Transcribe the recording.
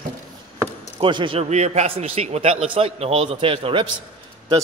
Of course, here's your rear passenger seat, what that looks like. No holes, no tears, no rips. Does